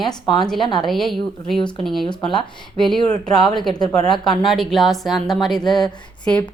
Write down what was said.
ஸ்பாஞ்சில் நிறைய ரீயூஸ்க்கு நீங்கள் யூஸ் பண்ணலாம். வெளியூர் ட்ராவலுக்கு எடுத்துகிட்டு போகிற கண்ணாடி கிளாஸ் அந்த மாதிரி இதில் சேஃப்டி.